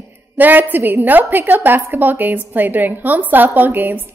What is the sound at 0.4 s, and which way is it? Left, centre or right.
A woman's voice, right.